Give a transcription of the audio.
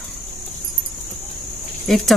1.